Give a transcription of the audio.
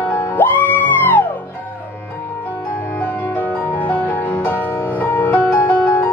Woo!